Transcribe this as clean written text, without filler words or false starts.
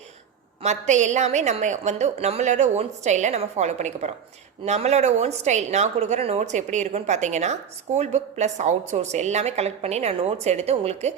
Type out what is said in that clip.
மற்ற எல்லாமே நம்ம வந்து நம்மளோட ஓன் ஸ்டைலில் நம்ம ஃபாலோ பண்ணிக்க போகிறோம். நம்மளோட ஓன் ஸ்டைல் நான் கொடுக்குற நோட்ஸ் எப்படி இருக்குன்னு பார்த்தீங்கன்னா, school book plus out source எல்லாமே கலெக்ட் பண்ணி நான் நோட்ஸ் எடுத்து உங்களுக்கு.